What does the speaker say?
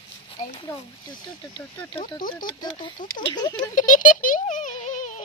No.